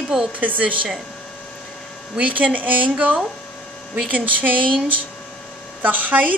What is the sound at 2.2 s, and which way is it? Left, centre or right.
Speech, right.